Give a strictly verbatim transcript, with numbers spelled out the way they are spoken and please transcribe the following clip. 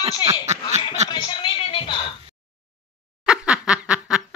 से, हार्ट में प्रेशर नहीं देने का।